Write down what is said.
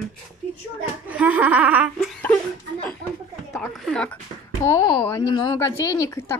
Так. О, немного денег. Так.